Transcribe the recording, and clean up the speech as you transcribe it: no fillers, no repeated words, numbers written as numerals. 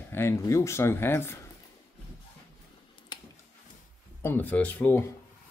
And we also have on the first floor